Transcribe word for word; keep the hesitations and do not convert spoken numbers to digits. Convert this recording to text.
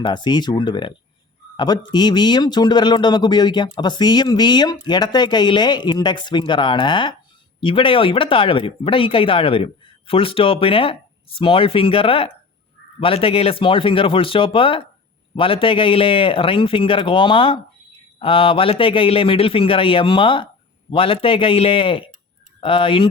C ചൂണ്ടുവിരൽ. അപ്പോൾ ഈ വിയും ചൂണ്ടുവിരലുകൊണ്ട് നമുക്ക് ഉപയോഗിക്കാം. അപ്പോൾ സിയും വിയും ഇടത്തെ കൈയിലെ ഇൻഡെക്സ് ഫിംഗർ ആണ്. ഇവിടെയോ? ഇവിടെ താഴെ വരും. ഇവിടെ ഈ കൈ താഴെ വരും. ഫുൾ സ്റ്റോപ്പിന് സ്മോൾ ഫിംഗർ, വലത്തെ കൈയിലെ small finger full stop, വലത്തെ കൈയിലെ ring finger comma, വലത്തെ കൈയിലെ middle finger M, വലത്തെ കൈയിലെ.